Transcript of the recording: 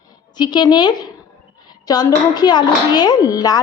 চিকেনের চন্দ্রমুখী আলু দিয়ে লাল।